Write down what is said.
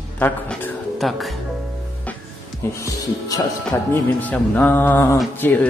Так вот, так. И сейчас поднимемся на